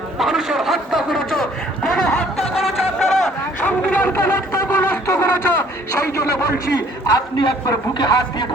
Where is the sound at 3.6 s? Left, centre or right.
Centre.